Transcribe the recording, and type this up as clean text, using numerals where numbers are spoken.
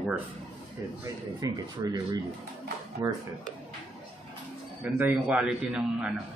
Worth it. I think it's really, really worth it. Ganda yung quality ng ano.